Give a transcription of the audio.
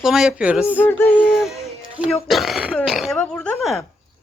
Yoklama yapıyoruz. Buradayım. Yok yapıyoruz. Eva burada mı?